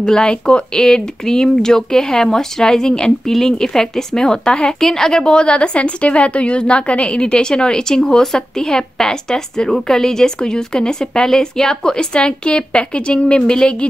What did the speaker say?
Glyco add cream जो कि है moisturising and peeling effect इसमें होता है। स्किन अगर बहुत ज्यादा सेंसिटिव है तो यूज ना करें, इरिटेशन और इचिंग हो सकती है। पैच टेस्ट जरूर कर लीजिए इसको यूज करने से पहले। ये आपको इस तरह के पैकेजिंग में मिलेगी।